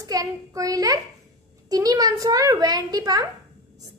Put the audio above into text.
Scan কৰিলে 3 মান্থছৰ warranty পাম।